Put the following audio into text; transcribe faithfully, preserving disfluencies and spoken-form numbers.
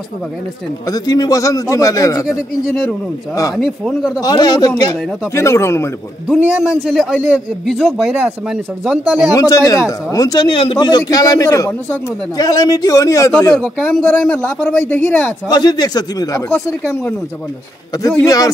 बस्नुभएको NH टेनको। अन्त तिमी बस न, तिमीहरूले एक्जिक्युटिभ इन्जिनियर हुनुहुन्छ, हामी फोन गर्दा फोन उठाउनु हुँदैन। किन उठाउनु मैले फोन? दुनियाँ मान्छेले अहिले बिजोग भइरहेछ, मानिसहरू जनताले हुन्छ नि अन्त, हुन्छ नि अन्त, बिजोग क्यालामिटी हो। भन्नु सक्नु हुँदैन, क्यालामिटी हो नि। तपाईँहरूको काम गराइमा लापरवाही देखिरहेछ। कसरी देख्छ तिमीलाई? कसरी काम गर्नुहुन्छ भन्नुहोस्। तिमी।